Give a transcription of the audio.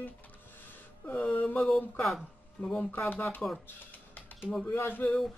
Magoou um bocado. Magoou um bocado dar cortes. Eu, às vezes, eu,